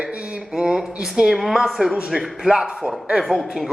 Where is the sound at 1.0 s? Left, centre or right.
Centre.